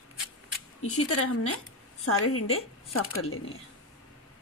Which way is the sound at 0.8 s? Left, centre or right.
Left.